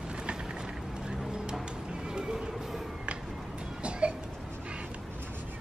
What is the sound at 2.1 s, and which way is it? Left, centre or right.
Music, centre.